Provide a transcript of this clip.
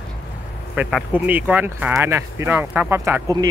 ไปตัดกลุ่มนี้ก่อนขานะพี่น้อง ทำความสะอาดกลุ่มนี้